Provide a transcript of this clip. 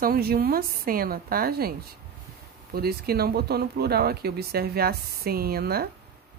De uma cena, tá, gente? Por isso que não botou no plural aqui. Observe a cena.